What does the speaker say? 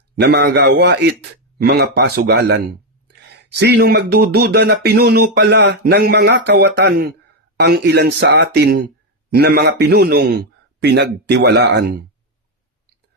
Na mga gawait, mga pasugalan. Sinong magdududa na pinuno pala ng mga kawatan ang ilan sa atin na mga pinunong pinagtiwalaan?